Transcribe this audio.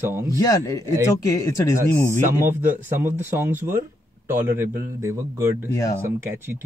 Songs. Yeah, it's okay. It's a Disney movie. Some of the songs were tolerable. They were good. Yeah. Some catchy.